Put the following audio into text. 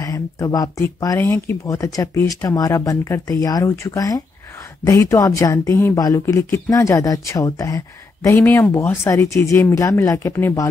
है। तो अब आप देख पा रहे हैं कि बहुत अच्छा पेस्ट हमारा बनकर तैयार हो चुका है। दही तो आप जानते ही बालों के लिए कितना ज़्यादा अच्छा होता है। दही में हम बहुत सारी चीज़ें मिला मिला के अपने बालों